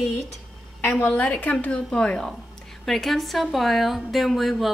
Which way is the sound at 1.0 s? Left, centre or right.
Left.